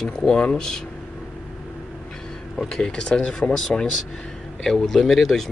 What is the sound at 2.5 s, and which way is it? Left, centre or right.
Speech, left.